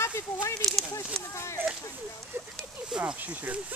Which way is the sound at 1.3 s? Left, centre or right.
Left.